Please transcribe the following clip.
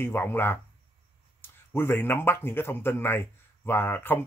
Hy vọng là quý vị nắm bắt những cái thông tin này và không.